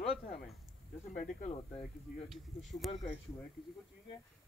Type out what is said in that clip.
ज़रूरत है हमें, जैसे मेडिकल होता है, किसी को शुगर का इशू है, किसी को चीज़ें।